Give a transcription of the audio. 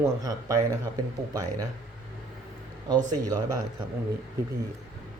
ห่วงหักไปนะครับ เป็นปู่ไปนะ เอา400 บาทครับองค์นี้พี่ๆ